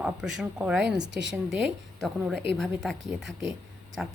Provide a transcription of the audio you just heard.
Operation করায়, anaesthesia দেয়, তখন ওরা এভাবে তাকিয়ে থাকে।